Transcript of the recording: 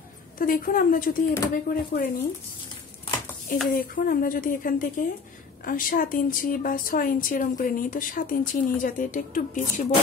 তো দেখুন আমরা যদি এভাবে করে করে নিই, এই যে দেখুন আমরা যদি এখান থেকে 7 ইঞ্চি বা 6 ইঞ্চি এরকম করে নিই, তো 7 ইঞ্চি নিই যাতে এটা একটু বেশি বড়।